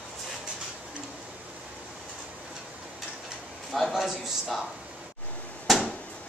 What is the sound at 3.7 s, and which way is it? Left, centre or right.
Speech, centre.